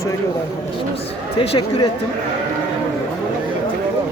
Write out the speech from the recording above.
Söylüyor arkadaşımız. Teşekkür ettim.